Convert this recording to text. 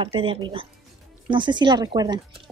Parte de arriba. No sé si la recuerdan.